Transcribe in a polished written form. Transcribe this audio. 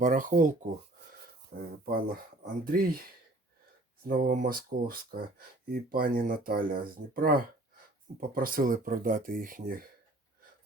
Барахолку пан Андрій з Новомосковська і пані Наталя з Дніпра попросили продати їхні.